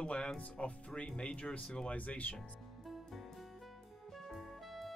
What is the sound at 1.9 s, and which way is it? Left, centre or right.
Speech, left.